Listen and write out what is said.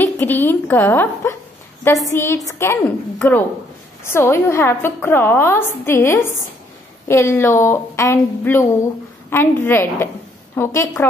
Green cup, the seeds can grow. So you have to cross this yellow and blue and red. Okay,